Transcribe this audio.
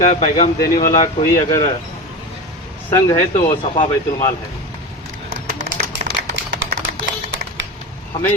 का पैगाम देने वाला कोई अगर संघ है तो वो सफ़ा बैतुलमाल है। हमें।